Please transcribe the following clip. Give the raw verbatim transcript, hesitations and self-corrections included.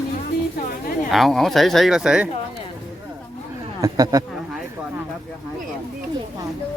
เอาเอาใส่ใส่ละใส่ หายก่อนนะครับเดี๋ยวหายก่อน